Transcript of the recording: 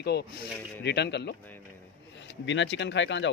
को रिटर्न कर लो। नहीं। बिना चिकन खाए कहाँ जाओ?